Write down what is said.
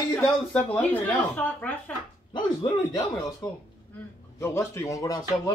He's down to 7-Eleven right now. He's gonna stop Russia. No, he's literally down there. Let's go. Yo, Lester, you want to go down 7-Eleven?